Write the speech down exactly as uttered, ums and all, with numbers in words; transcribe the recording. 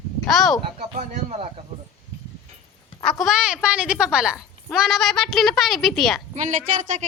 औ. अक्का, पाणी आण मला अक्का थोडं. अको बाय, पाणी दे पप्पाला. मोनाबाई बाटलीनं पाणी पिती या. म्हणलं चार चाकी.